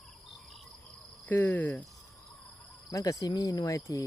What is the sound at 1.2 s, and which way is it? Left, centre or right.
Speech, left.